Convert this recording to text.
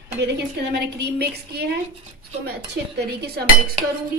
ये देखिए इसके अंदर मैंने क्रीम मिक्स किए हैं, इसको मैं अच्छे तरीके से मिक्स करूँगी।